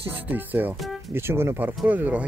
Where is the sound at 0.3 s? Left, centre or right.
Right.